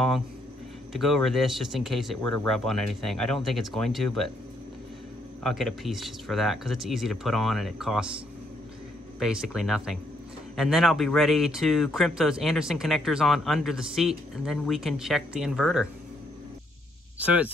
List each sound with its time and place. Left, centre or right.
0.9 s speech: centre
5.4 s speech: centre
9.2 s speech: centre
17.2 s speech: centre